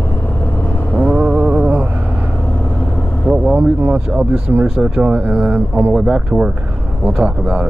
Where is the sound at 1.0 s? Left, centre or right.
Right.